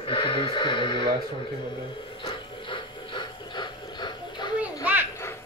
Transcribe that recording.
The caboose came, or the last one came undone. They're coming back.